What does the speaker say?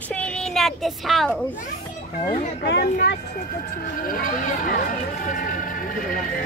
Treating at this house. Huh? I am not trick-or-treating at this house.